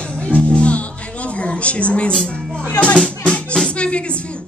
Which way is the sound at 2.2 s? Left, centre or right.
Left.